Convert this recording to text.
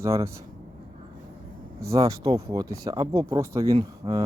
Зараз заштовхуватися, або просто він.